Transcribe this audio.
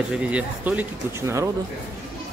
Же везде столики, куча народу.